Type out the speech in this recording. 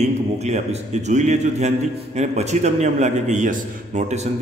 Link મોકલી આપીશ, એ જોઈ લેજો ધ્યાનથી અને પછી તમને એમ લાગે કે યસ, નોટેશન.